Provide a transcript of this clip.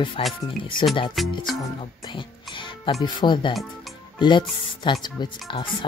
5 minutes so that it will not burn. But before that, let's start with our.